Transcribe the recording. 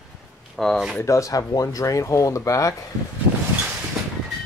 It does have one drain hole in the back.